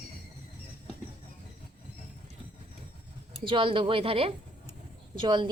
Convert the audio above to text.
জল দেবো এধারে, জল।